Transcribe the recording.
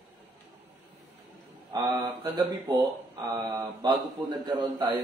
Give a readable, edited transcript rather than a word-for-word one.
Kagabi po, bago po nagkaroon tayo